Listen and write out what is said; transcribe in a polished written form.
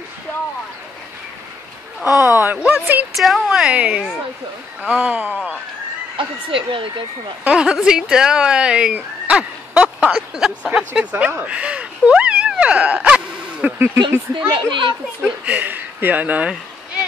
Oh, what's he doing? So cool. Oh. I can see it really good from up here. What's he doing? Just scratching his arm. Whatever. Come stand up here, you can see it better. Yeah, I know.